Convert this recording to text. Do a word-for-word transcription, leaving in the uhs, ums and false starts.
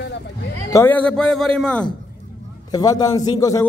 Todavía se puede, Farima. Te faltan cinco segundos.